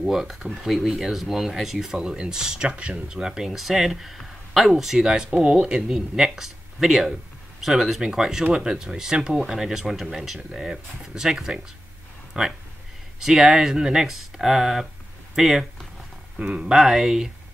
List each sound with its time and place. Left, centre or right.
0.0 s speech: centre